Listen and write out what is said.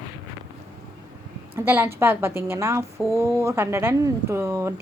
இந்த lunch back பார்த்திங்கன்னா 420.